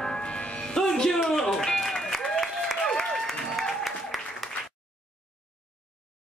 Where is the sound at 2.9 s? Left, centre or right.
Centre.